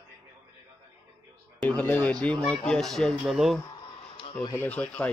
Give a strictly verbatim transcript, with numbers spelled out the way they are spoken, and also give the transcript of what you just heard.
এইফালে ৰেডি, মই পিঁয়াজ চিয়াজ ল'লোঁ। এইফালে চব।